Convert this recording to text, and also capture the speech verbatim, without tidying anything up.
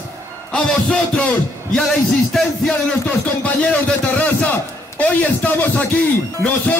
A vosotros y a la insistencia de nuestros compañeros de Tarrasa, hoy estamos aquí. Nosotros.